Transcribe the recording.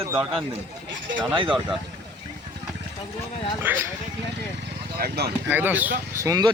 দরকার নেই, জানাই দরকার। একদম। একদম সুন্দর।